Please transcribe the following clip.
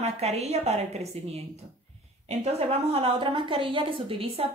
Mascarilla para el crecimiento. Entonces vamos a la otra mascarilla que se utiliza.